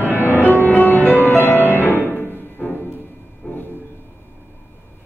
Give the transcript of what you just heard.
(no speech)